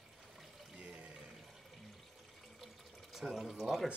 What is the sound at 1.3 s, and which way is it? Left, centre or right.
Toilet flush, centre.